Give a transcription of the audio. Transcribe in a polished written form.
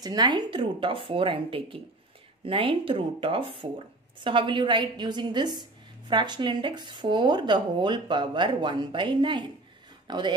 Ninth root of 4 I am taking. Ninth root of 4. So how will you write using this fractional index? 4 the whole power 1 by 9. Now the